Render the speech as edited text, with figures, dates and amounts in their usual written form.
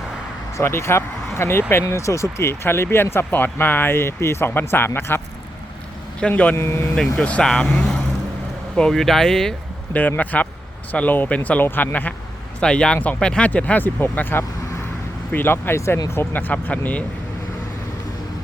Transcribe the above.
สวัสดีครับ คันนี้เป็น Suzuki Caribbean Sport Mile ปี 2003 นะครับ เครื่องยนต์ 1.3 4 Wheel Drive เดิมนะครับ สโลเป็นสโลพันนะฮะ ใส่ยาง 285 756 นะครับ ฟรีล็อกไอเซนครบนะครับ คันนี้